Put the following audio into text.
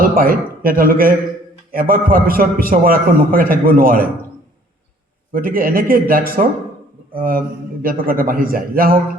পায়, তেতিয়া তেওঁলোকে এবাৰ খোৱাৰ পিছত পিছৰবাৰ আকৌ নোখোৱাকৈ থাকিব নোৱাৰে। গতিকে এনেকৈ ড্ৰাগছৰ ব্যাপকতা বাঢ়ি যায়। যা হওক।